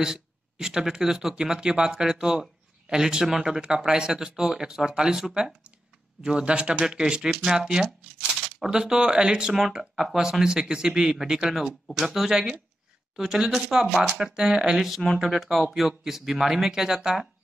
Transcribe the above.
इस टैबलेट की दोस्तों कीमत की बात करें तो एलिट्स मोंट टैबलेट का प्राइस है दोस्तों 148 रुपये, जो 10 टैबलेट के स्ट्रिप में आती है। और दोस्तों एलिट्स मोंट आपको आसानी से किसी भी मेडिकल में उपलब्ध हो जाएगी। तो चलिए दोस्तों आप बात करते हैं एलिट्स मोंट टैबलेट का उपयोग किस बीमारी में किया जाता है।